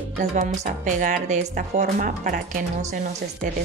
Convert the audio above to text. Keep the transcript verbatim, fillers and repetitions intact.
Las vamos a pegar de esta forma para que no se nos esté.